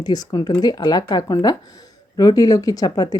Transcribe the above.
తీసుకుంటుంది. అలా కాకుండా రోటీలోకి చపాతీ.